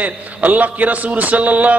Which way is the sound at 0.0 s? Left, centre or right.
Right.